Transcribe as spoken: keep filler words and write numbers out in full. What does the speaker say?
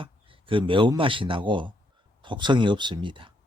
그 매운맛이 나고 독성이 없습니다.